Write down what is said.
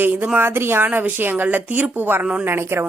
இது மாதிரியான விஷயங்கள்ல தீர்ப்பு வரணும்னு நினைக்கிறவங்க.